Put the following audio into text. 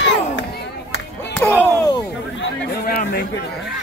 Oh! Get around me.